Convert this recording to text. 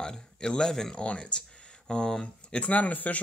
11 on it. It's not an official